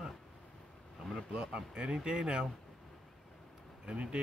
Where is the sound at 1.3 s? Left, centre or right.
Right.